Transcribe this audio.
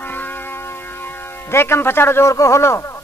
देख कम फचाड़ो जोर को होलो।